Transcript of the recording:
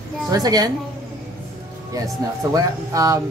So once again, yes, no. So what?